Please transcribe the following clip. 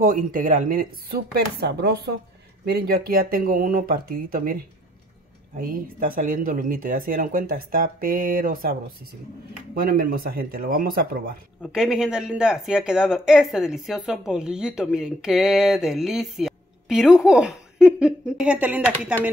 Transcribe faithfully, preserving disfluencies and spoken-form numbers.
Integral, miren, súper sabroso. Miren, yo aquí ya tengo uno partidito, miren. Ahí está saliendo el humito, ya se dieron cuenta, está pero sabrosísimo. Bueno, mi hermosa gente, lo vamos a probar. Ok, mi gente linda, así ha quedado este delicioso bolillito. Miren, qué delicia. Pirujo. Mi gente linda, aquí también.